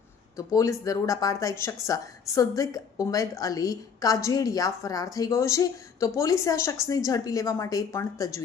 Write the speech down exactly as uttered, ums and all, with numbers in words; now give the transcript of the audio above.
તો પોલીસ દરોડા પાડતા એક શખ્સ સદ્દીક ઉમેદ અલી કાજેડિયા ફરાર થઈ ગયો છે. તો પોલીસે આ શખ્સને ઝડપી લેવા માટે પણ તજવીજ.